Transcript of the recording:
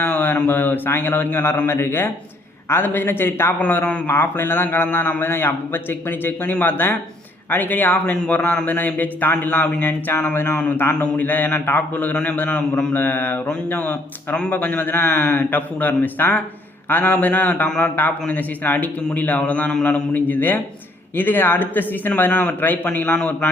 நம்ம ஒரு சாயங்காலம் வரைக்கும் விளாட்ற மாதிரி இருக்குது. அதை பார்த்தீங்கன்னா சரி டாப் ஒன்ல வரோம், ஆஃப்லைனில் தான் கடந்தான். நம்ம பார்த்தீங்கன்னா அப்பப்போ செக் பண்ணி செக் பண்ணி பார்த்தேன். அடிக்கடி ஆஃப்லைன் போடுறான். நம்ம பார்த்தீங்கன்னா எப்படியாச்சும் தாண்டிடலாம் அப்படின்னு நினச்சா நம்ம பார்த்தீங்கன்னா அவனை தாண்ட முடியல. ஏன்னா டாப் டூவில் இருக்கிறவனே பார்த்தீங்கன்னா நம்மளை கொஞ்சம் ரொம்ப கொஞ்சம் பார்த்தீங்கன்னா டஃப் விட ஆரம்பிச்சிட்டான். அதனால் பார்த்தீங்கன்னா நம்மளால் டாப் ஒன் இந்த சீசன் அடிக்க முடியல. அவ்வளோதான் நம்மளால் முடிஞ்சுது. இதுக்கு அடுத்த சீசன் பார்த்தீங்கன்னா நம்ம ட்ரை பண்ணிக்கலாம்னு ஒரு பிளான்.